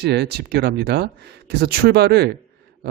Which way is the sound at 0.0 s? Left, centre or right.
Right.